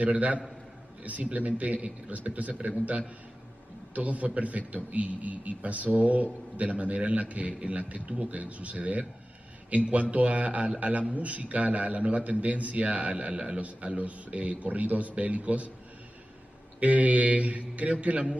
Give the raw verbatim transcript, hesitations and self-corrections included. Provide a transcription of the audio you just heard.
De verdad, simplemente eh, respecto a esa pregunta, todo fue perfecto y, y- y pasó de la manera en la que, en la que tuvo que suceder. En cuanto a, a- a la música, a la, a la nueva tendencia, a, a- a los, a los eh, corridos bélicos, eh, creo que la música